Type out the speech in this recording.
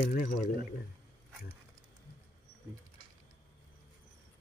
ເຫັນໃນຮອຍເລືອດເລີຍ.